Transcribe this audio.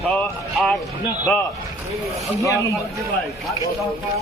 6, 8, 10.